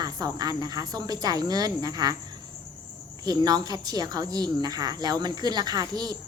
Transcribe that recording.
2 อันนะคะ ส้มไปจ่ายเงินนะคะ เห็นน้องแคชเชียร์เขายิงนะคะ แล้วมันขึ้นราคาที่